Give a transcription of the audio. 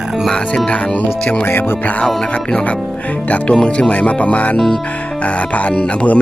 มาเส้นทางเชียงใหม่อำเภอพร้าวนะครับพี่น้องครับจากตัวเมืองเชียงใหม่มาประมาณ ผ่านอำเภอ